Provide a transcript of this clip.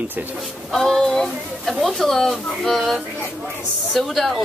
Oh, a bottle of soda.